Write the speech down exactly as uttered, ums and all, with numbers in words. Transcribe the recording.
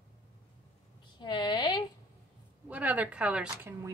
Okay, what other colors can we